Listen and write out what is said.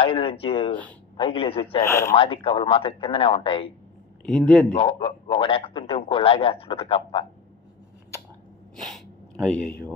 బావిలో నుంచి పైకి లేచి వచ్చాయి కానీ మాది కప్పలు మాత్రం కిందనే ఉంటాయి. ఏంది? ఒకడు ఎక్కుతుంటే ఇంకో లాగేస్తుంటది కప్ప. అయ్యయ్యో.